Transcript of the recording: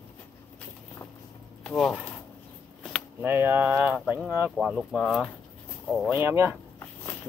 Wow. Này đánh quả lục mà ổ anh em nhé.